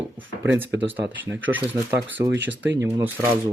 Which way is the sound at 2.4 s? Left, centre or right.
Right.